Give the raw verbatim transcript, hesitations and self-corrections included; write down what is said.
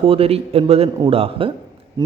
சகோதரி என்பதன் ஊடாக.